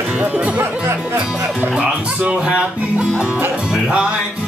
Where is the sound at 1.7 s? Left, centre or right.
Right.